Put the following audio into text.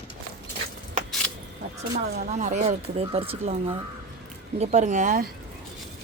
பச்சை மிளகாலாம் நிறையா இருக்குது, பறிச்சுக்கலாங்க. இங்கே பாருங்கள்.